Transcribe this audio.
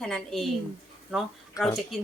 ค่นั้นเองเนาะเราจะกิน